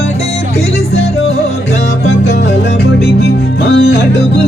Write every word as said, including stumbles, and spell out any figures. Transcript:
పిలిసరో జ్ఞాపకాల ఒడికి మా అడుగు.